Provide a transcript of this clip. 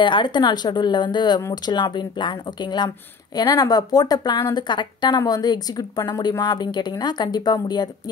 அடுத்த நாள் ஷெடியூலில் வந்து முடிச்சிடலாம் அப்படின்னு பிளான். ஓகேங்களா? ஏன்னா நம்ம போட்ட பிளான் வந்து கரெக்டாக நம்ம வந்து எக்ஸிக்யூட் பண்ண முடியுமா அப்படின்னு கேட்டிங்கன்னா கண்டிப்பாக முடியாது.